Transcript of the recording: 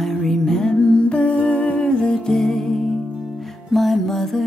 I remember the day my mother.